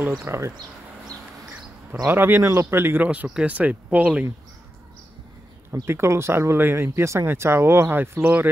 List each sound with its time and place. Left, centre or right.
0.2 s speech: right
2.0 s speech: right
3.3 s speech: centre
5.9 s speech: right